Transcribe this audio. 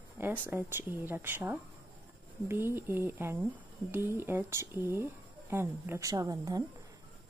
SHA Raksha, BANDHAN Rakshabandhan.